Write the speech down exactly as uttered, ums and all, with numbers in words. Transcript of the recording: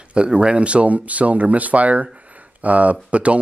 A random cyl- cylinder misfire, uh, but don't